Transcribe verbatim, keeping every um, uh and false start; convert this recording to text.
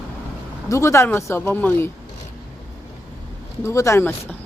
누구 닮았어, 멍멍이? 누구 닮았어?